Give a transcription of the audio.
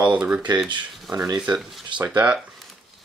Follow the rib cage underneath it, just like that.